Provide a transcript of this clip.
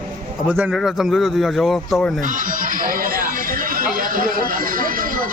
આ બધાને ડેટા તમે જોજો તો અહીંયા ઓળખતા હોય ને.